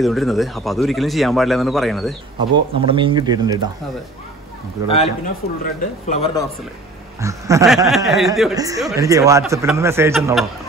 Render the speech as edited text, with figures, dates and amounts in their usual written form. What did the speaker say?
ചെയ്തുകൊണ്ടിരുന്നത്. അപ്പോൾ അതൊരിക്കലും ചെയ്യാൻ പാടില്ല എന്നാണ് പറയണത്. അപ്പോൾ നമ്മുടെ മീൻ കിട്ടിയിട്ടുണ്ട് കേട്ടോ. അതെ, albino full red flower dorsal. എനിക്ക് വാട്സപ്പിലൊന്ന് മെസ്സേജ് തന്നോളൂ.